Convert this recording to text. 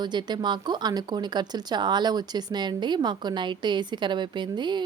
రోజైతే మాకు అనుకోని ఖర్చులు చాలా వచ్చేసినాయండి. మాకు నైట్ ఏసీ ఖరాబ్ అయిపోయింది.